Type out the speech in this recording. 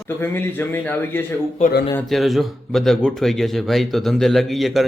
તો ફેમિલી, જમીન આવી ગયા છે ઉપર અને અત્યારે જો બધા ગોઠવાઈ ગયા છે. ભાઈ તો ધંધે લાગી ગયા, કારણ.